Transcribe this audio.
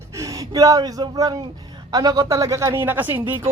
Grabe, sobrang ano ko talaga kanina kasi hindi ko